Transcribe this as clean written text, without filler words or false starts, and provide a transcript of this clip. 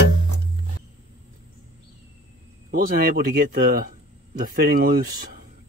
I wasn't able to get the fitting loose.